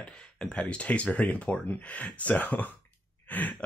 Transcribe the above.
And Paddy's Day is very important. So.